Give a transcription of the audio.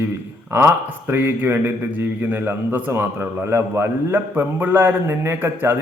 ആ സ്ത്രീക്ക് വേണ്ടിയിട്ട് ജീവിക്കുന്നതിൽ അന്തസ്സ് മാത്രമേ ഉള്ളൂ. അല്ല വല്ല പെമ്പിള്ളാരും നിന്നെയൊക്കെ.